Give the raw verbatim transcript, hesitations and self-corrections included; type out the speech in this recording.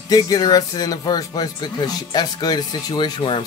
Did get arrested in the first place because she escalated a situation where I'm